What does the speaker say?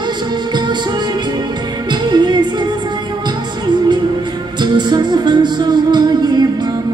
声告诉你，你也是在我心里，就算分手我也默。